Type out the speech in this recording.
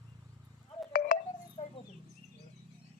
అరే, అయిపోతుంది.